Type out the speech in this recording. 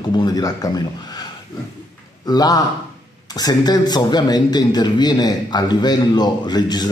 Comune di Lacco Ameno. La sentenza ovviamente interviene a livello legislativo.